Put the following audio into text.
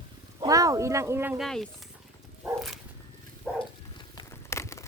Wow, ilang-ilang guys.